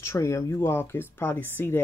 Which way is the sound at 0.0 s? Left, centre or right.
Left.